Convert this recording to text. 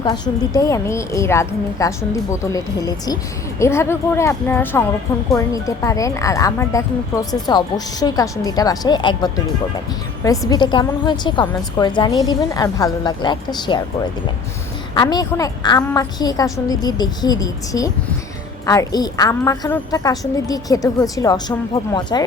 কাসুন্দিটাই আমি এই রাঁধুনির কাসুন্দি বোতলে ঢেলেছি। এভাবে করে আপনারা সংরক্ষণ করে নিতে পারেন। আর আমার দেখানো প্রসেসে অবশ্যই কাসুন্দিটা বাসায় একবার তৈরি করবেন। রেসিপিটা কেমন হয়েছে কমেন্টস করে জানিয়ে দিবেন, আর ভালো লাগলে একটা শেয়ার করে দিবেন। আমি এখন আম মাখিয়ে কাসুন্দি দিয়ে দেখিয়ে দিচ্ছি। আর এই আম মাখানোটা কাসুন্দি দিয়ে খেতে হয়েছিল অসম্ভব মজার।